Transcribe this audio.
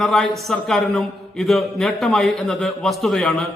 പിണറായി സർക്കാരിനും ഇത് നേട്ടമായി എന്നത് വസ്തുതയാണ്.